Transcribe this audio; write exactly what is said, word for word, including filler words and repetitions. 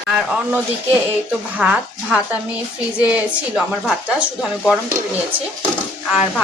আর অন্যদিকে এই তো ভাত, ভাত আমি ফ্রিজে ছিল আমার ভাতটা, শুধু আমি গরম করে নিয়েছি। আর ভাত।